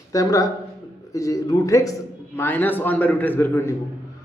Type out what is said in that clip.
তাই আমরা এই যে root x minus one by root x বের করে নিব।